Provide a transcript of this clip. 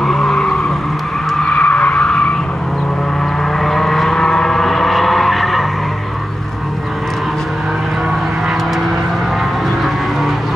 (no speech)